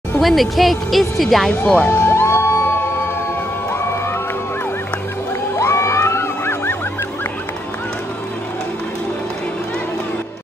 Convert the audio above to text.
When the cake is to die for.